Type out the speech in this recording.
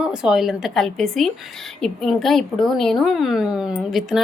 Soil అంతా కలిపేసి ఇంకా ఇప్పుడు నేను విత్తనాలు.